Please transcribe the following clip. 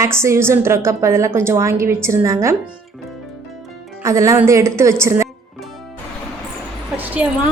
Use and throw cup அதெல்லாம் கொஞ்சம் வாங்கி வச்சுருந்தாங்க. அதெல்லாம் வந்து எடுத்து வச்சுருந்தேன். படிச்சிட்டியாம்மா?